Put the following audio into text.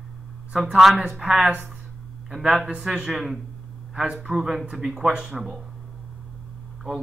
Some time has passed and that decision has proven to be questionable.